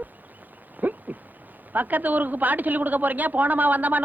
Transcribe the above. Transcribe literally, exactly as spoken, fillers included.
பக்கத்து ஊருக்கு பாட்டு சொல்லி கொடுக்க போறீங்க, போனமா வந்தமா.